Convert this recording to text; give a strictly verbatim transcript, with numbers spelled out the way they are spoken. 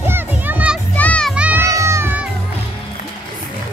Tem uma sala!